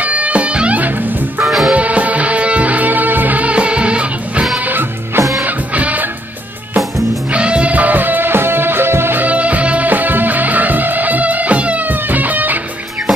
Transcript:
(no speech)